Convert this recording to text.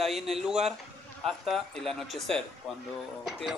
Ahí en el lugar hasta el anochecer, cuando queda.